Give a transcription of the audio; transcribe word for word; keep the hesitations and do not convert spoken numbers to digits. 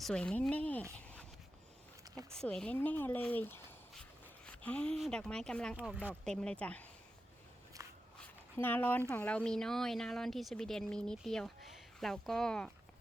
สวยแน่ๆสวยแน่ๆเลย ฮ่าดอกไม้กำลังออกดอกเต็มเลยจ้ะ หน้าร้อนของเรามีน้อยหน้าร้อนที่สวีเดนมีนิดเดียว เราก็